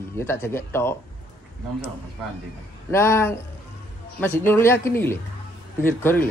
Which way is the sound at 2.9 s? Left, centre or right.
Centre.